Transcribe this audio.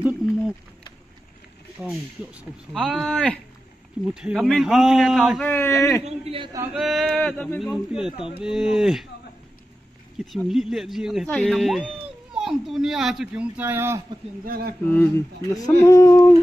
Dot mo. Tong kyo so so. Hai. Kimu thei. Damin kong kile tauve. Kong kile tauve. Damin kong kile tauve. Kithim li le jing he te. Mong mong tunia chu kiung chai a, Pathen jal a. Nasa mong.